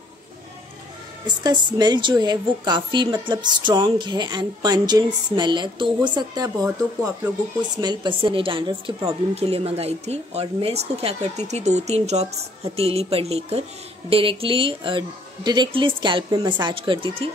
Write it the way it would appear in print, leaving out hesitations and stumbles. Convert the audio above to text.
इसका स्मेल जो है वो काफ़ी मतलब स्ट्रॉन्ग है and pungent smell है, तो हो सकता है बहुतों को, आप लोगों को स्मेल पसंद है। डैंड्रफ के प्रॉब्लम के लिए मंगाई थी और मैं इसको क्या करती थी, 2-3 ड्रॉप्स हथेली पर लेकर डायरेक्टली स्कैल्प में मसाज करती थी।